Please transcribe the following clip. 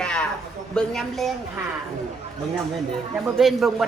เบิ่งยามแลงค่ะ เบิ่งยามเว็นเด้ ยามเว็นเบิ่งบ่